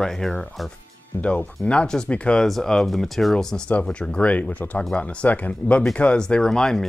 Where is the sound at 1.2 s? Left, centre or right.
Centre.